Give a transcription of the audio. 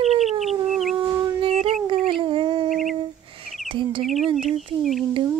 வரும் நேரங்கள தென்றல் வந்து தீண்டும்.